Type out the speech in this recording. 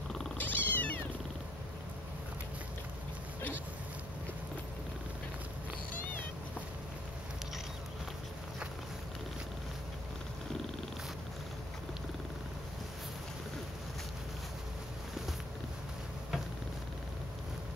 (no speech)